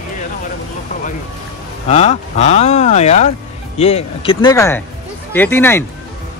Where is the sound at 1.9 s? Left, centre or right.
Left.